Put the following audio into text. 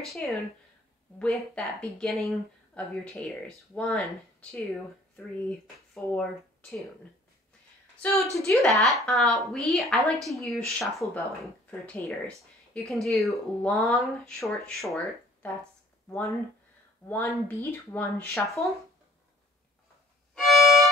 Tune with that beginning of your taters. 1, 2, 3, 4, tune. So to do that, I like to use shuffle bowing for taters. You can do long, short, short. That's one beat, one shuffle.